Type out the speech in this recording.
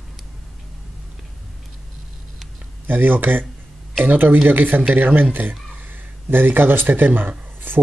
Ya digo que en otro vídeo que hice anteriormente dedicado a este tema